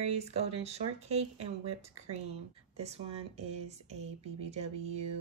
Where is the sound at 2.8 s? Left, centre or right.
Centre.